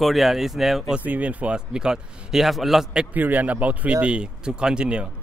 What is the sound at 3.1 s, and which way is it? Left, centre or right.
A man's voice, right.